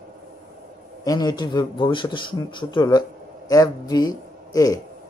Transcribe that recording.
অ্যানুইটির ভবিষ্যতের সূত্র হলো FVA।